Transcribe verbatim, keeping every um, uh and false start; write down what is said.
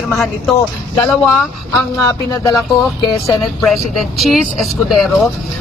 Pirmahan ito. Dalawa ang ah, pinadala ko kay Senate President Chiz Escudero.